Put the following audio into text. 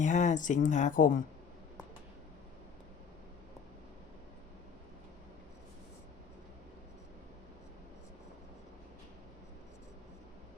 5 สิงหาคม